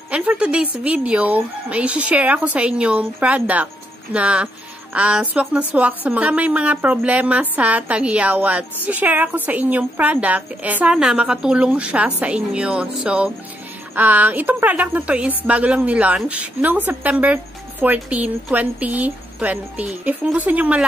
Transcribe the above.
And for today's video, may share ako sa inyong product na swak na swak sa mga may mga problema sa tagyawat. Share ako sa inyong product and sana makatulong siya sa inyo. So, itong product na to is bago lang ni-launch noong September 14, 2020. If kung gusto niyo malaman